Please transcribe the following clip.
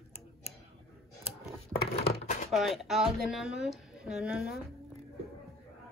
Right, Alganano, no.